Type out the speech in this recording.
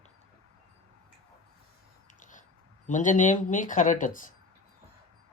म्हणजे नेहमी खारटच.